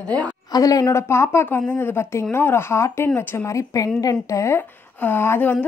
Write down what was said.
அதில் என்னோடய பாப்பாவுக்கு வந்து பார்த்திங்கன்னா ஒரு ஹார்ட்டின் வச்ச மாதிரி பெண்டன்ட்டு. அது வந்து.